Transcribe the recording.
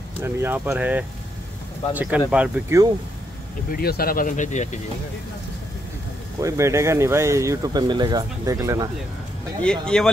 And यहाँ पर है चिकन बारबेक्यू। ये वीडियो सारा बाद में भेज दिया कीजिए। कोई बैठेगा नहीं भाई, यूट्यूब पे मिलेगा, देख लेना। ये।